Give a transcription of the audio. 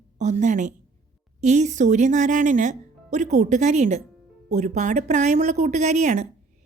ഒന്നാണേ. ഈ സൂര്യനാരായണന് ഒരു കൂട്ടുകാരിയുണ്ട്. ഒരുപാട് പ്രായമുള്ള കൂട്ടുകാരിയാണ്.